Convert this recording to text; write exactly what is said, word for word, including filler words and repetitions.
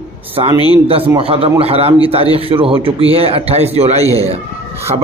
सामीन, दस मुहर्रमुल हराम की तारीख शुरू हो चुकी है, अट्ठाईस जुलाई है। खबर।